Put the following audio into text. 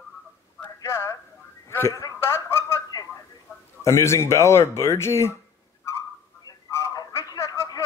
Yes. You are using Bell or Virgin? I'm using Bell or Burgee? Which network you